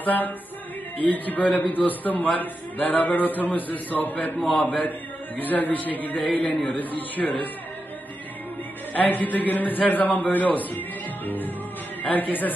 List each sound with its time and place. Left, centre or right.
0.0 s music: left
0.9 s a man's voice: left
6.4 s a man's voice: left
6.8 s a man's voice: left
8.9 s a man's voice: left
11.2 s music: left
12.0 s a man's voice: left